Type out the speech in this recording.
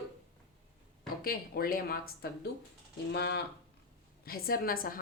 Okay, ಒಳ್ಳೆಯ marks ತೆಗೆದು ನಿಮ್ಮ ಹೆಸರನ್ನ ಸಹ.